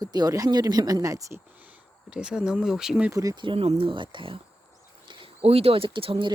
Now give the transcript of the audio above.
그때 한여름에만 나지. 그래서 너무 욕심을 부릴 필요는 없는 것 같아요. 오이도 어저께 정리를.